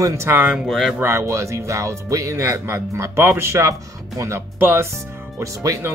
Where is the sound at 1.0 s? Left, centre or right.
Right.